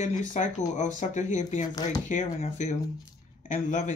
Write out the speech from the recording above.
A new cycle of something here being very caring, I feel, and loving.